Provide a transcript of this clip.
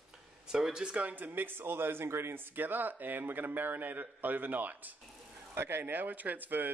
So we're just going to mix all those ingredients together and we're going to marinate it overnight. Okay, now we've transferred